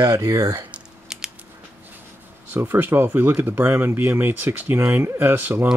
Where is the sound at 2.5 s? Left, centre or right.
Right.